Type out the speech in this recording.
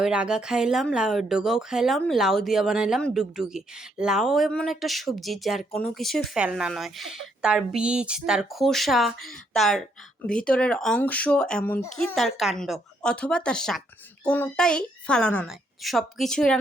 লাউয়ের আগা খাইলাম, লাউয়ের ডোগাও খাইলাম, লাউ দিয়া বানাইলাম ডুগডুগি। লাউ এমন একটা সবজি যার কোনো কিছুই ফেলনা নয়। তার বীজ, তার খোসা, তার ভিতরের অংশ, এমনকি তার কাণ্ড অথবা তার শাক, কোনোটাই ফালানো নয়, সব কিছুই।